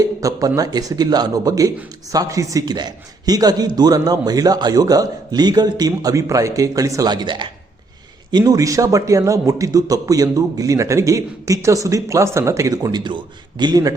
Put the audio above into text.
ತಪ್ಪನ್ನ ಎಸಗಿಲ್ಲ ಅನ್ನೋ ಬಗ್ಗೆ ಸಾಕ್ಷಿ ಸಿಕ್ಕಿದೆ. ಹೀಗಾಗಿ ದೂರನ್ನ ಮಹಿಳಾ ಆಯೋಗ ಲೀಗಲ್ ಟೀಮ್ ಅಭಿಪ್ರಾಯಕ್ಕೆ ಕಳಿಸಲಾಗಿದೆ. ಇನ್ನು ರಿಷಾ ಬಟ್ಟೆಯನ್ನ ಮುಟ್ಟಿದ್ದು ತಪ್ಪು ಎಂದು ಗಿಲ್ಲಿ ನಟನಿಗೆ ಕಿಚ್ಚ ಸುದೀಪ್ ಕ್ಲಾಸ್ ಅನ್ನ ತೆಗೆದುಕೊಂಡಿದ್ರು. ಗಿಲ್ಲಿ ನಟ.